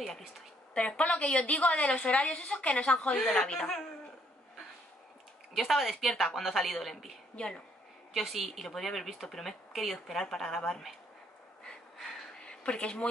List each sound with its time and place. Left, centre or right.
0.7 s a woman's voice: centre
3.2 s a woman's voice: centre
5.5 s a woman's voice: centre
7.3 s a woman's voice: centre
8.1 s a woman's voice: centre
11.6 s a sound: centre